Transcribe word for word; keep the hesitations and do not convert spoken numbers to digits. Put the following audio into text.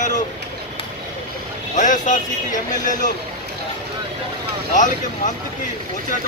గారు వైఎస్ఆర్సీపీ ఎమ్మెల్యేలు వాళ్ళకి మంత్కి వచ్చినటువంటి.